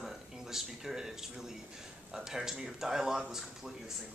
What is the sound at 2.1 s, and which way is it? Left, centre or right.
Speech, centre.